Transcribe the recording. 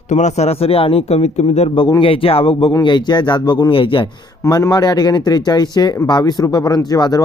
तुम्हाला सरासरी आणि कमीत कमी दर बघून घ्यायचे, आवक बघून घ्यायची आहे, जात बघून घ्यायची आहे. मनमाड या ठिकाणी 4322 रुपयापर्यंतचे बाजारभाव.